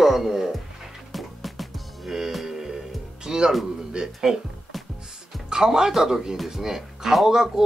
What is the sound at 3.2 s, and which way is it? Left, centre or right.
Speech, right.